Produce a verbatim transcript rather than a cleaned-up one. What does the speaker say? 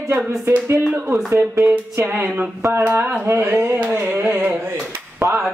जब से दिल उसे बेचैन पड़ा है।